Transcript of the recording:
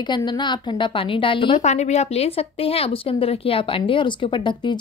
के अंदर ना आप ठंडा पानी डालिए, पानी भी आप ले सकते हैं। अब उसके अंदर रखिए आप अंडे और उसके ऊपर ढक दीजिए।